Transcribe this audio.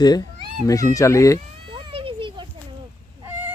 Machine চালিয়ে।